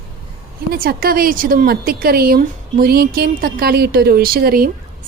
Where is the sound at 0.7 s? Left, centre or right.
Right.